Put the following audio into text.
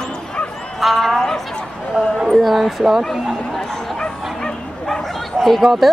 Det er flot. Det går bedre.